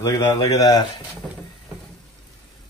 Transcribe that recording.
Look at that, look at that.